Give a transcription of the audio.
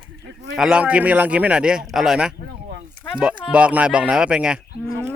เอาลองกินลองกินให้หน่อยดิอร่อยไหม บอกหน่อยบอกหน่อยว่าเป็นไง